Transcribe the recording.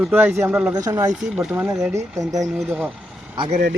শুটো আইছি, আমরা লোকেশনো আইছি, বর্তমানে রেডি। তাইন তাইন ওই দেখো, আগে রেডি।